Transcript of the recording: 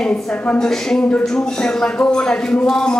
Quando scendo giù per la gola di un uomo.